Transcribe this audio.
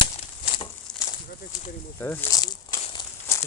Fíjate si tenemos ¿Eh? sitio, ¿sí?